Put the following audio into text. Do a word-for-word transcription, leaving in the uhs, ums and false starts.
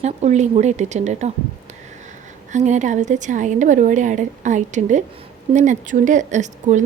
ഉള്ളിയും കൂടെ ഇട്ടിട്ടുണ്ട് കേട്ടോ. അങ്ങനെ രാവിലത്തെ ചായേന്റെ പരിപാടി ആടെ ആയിട്ടുണ്ട്. ഇന്ന് നച്ചുവിന്റെ സ്കൂളിൽ.